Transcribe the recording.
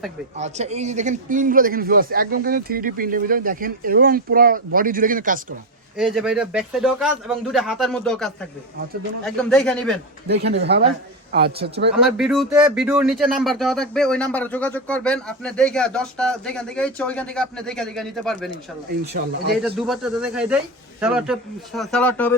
থাকবে। আচ্ছা, এই যে দেখেন প্রিন্টগুলো দেখেন ভিউয়ার্স, একদম কিন্তু 3D প্রিন্টের ভিতরে দেখেন এবং পুরো বডি জুড়ে কিন্তু কাজ করা। এই যে ভাই, এটা ব্যাক সাইডেও কাজ এবং দুটো হাতার মধ্যেও কাজ থাকবে। আচ্ছা, একদম দেখে নিবেন। দেখে নেবে, হ্যাঁ ভাই। আচ্ছা আচ্ছা ভাই। আমার ভিডিওর নিচে নাম্বার দেওয়া থাকবে, ওই নাম্বারে যোগাযোগ করবেন। আপনি দেখে 10টা যেখান থেকে ইচ্ছা ওইখান থেকে আপনি দেখে দেখে নিতে পারবেন ইনশাল্লাহ। ইনশাআল্লাহ। এই যে এটা দুবারটা দেখাই দেই, সালোয়ারটা হবে।